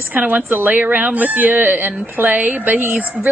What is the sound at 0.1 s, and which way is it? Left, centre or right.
Speech, right.